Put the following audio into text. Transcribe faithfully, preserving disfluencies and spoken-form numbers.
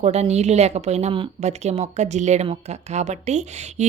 కూడా నీళ్లు లేకపోయినా బతికే మొక్క జిల్లేడు మొక్క. కాబట్టి ఈ.